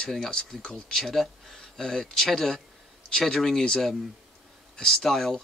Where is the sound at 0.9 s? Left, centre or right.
Centre.